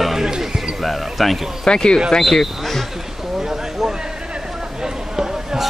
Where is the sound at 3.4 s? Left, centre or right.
Centre.